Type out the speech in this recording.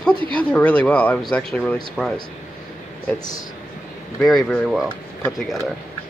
Put together really well. I was actually really surprised. It's very, very well put together.